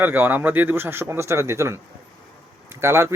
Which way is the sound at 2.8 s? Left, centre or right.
Right.